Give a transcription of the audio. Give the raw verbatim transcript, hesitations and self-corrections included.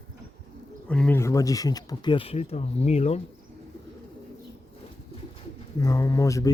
Oni mieli chyba dziesięć po pierwszej, to milą. No, może być.